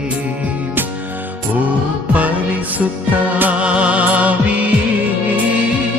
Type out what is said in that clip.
ஓ பரிசுத்த ஆவியே.